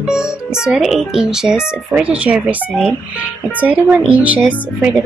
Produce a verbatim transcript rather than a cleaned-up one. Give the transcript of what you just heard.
is twenty-eight inches for the driver's side and twenty-one inches for the